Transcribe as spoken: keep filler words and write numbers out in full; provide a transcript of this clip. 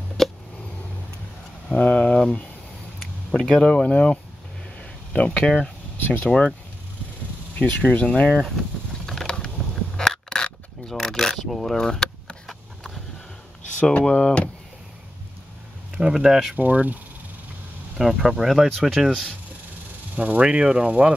Um, pretty ghetto, I know. Don't care. Seems to work. A few screws in there. Things all adjustable, whatever. So, uh, don't have a dashboard. Don't have proper headlight switches. Don't have a radio. Don't have a lot of